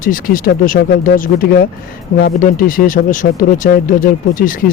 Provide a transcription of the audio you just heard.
খ্রিস্টাব্দ সকাল 10 ঘটিকা এবং আবেদনটি শেষ হবে 17/4/2025।